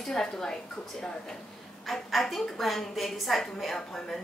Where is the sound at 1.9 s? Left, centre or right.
Centre.